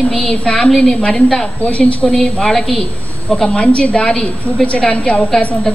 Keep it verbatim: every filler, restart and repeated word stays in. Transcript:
మీ ఫ్యామిలీని మరింత పోషించుకొని వాళ్ళకి ఒక మంచి దారి చూపించడానికి అవకాశం ఉంటుంది.